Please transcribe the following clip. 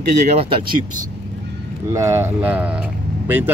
Que llegaba hasta el chips, la venta.